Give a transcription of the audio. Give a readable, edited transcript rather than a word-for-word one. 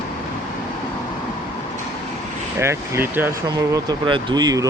1 litre সম্ভবত প্রায় 2 euro.